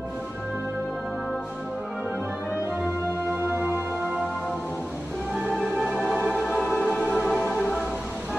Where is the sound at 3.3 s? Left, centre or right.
Right.